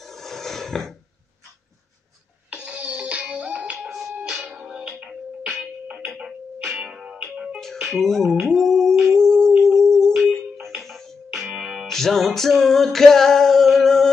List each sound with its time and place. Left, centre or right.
0.0 s a sound: centre
2.5 s music: centre
6.8 s music: centre
11.4 s music: centre